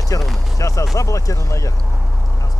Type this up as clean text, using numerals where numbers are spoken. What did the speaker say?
Сейчас я заблокированно ехал.